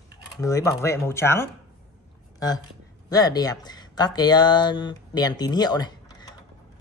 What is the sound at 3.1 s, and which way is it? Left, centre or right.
Speech, centre.